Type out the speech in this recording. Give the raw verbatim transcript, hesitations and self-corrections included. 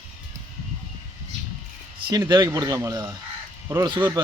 சீனி தேவைக்கு போட்டுக்கலாமா? ஒருவேளை சுகர்.